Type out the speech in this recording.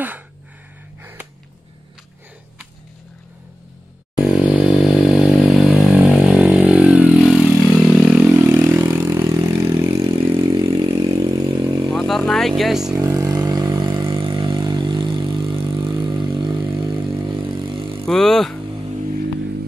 Motor naik, guys.